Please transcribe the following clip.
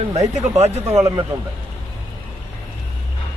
నైతిక బాధ్యత వాళ్ళ మీద ఉంది.